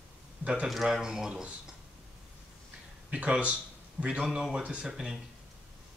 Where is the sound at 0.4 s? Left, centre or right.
Right.